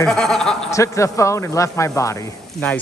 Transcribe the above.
Took the phone and left my body. Nice.